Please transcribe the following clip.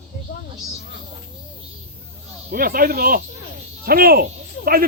동현아, 사이드 넣어. 찬우! 사이드.